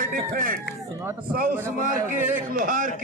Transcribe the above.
Different 100 सुमार के एक लोहार।